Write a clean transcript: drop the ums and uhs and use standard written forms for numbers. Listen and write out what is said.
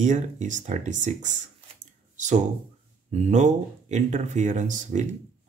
Here is 36. So no interference will